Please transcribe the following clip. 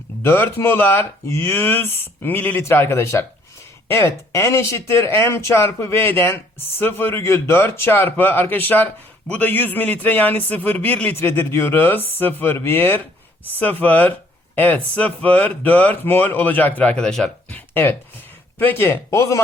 4 molar 100 mililitre arkadaşlar. Evet, N eşittir M çarpı V'den 0,4 çarpı arkadaşlar bu da 100 mililitre yani 0,1 litredir diyoruz. 0,1 0, evet, 0,4 mol olacaktır arkadaşlar. Evet. Peki o zaman.